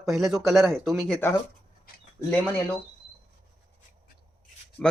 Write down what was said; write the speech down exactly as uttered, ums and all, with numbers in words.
पहिला जो कलर आहे तो मी घेत आहो लेमन येलो.